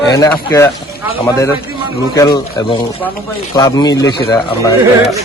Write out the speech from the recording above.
এখানে আজকে আমাদের লোকাল এবং ক্লাব মিলে সেটা আমরা একটা।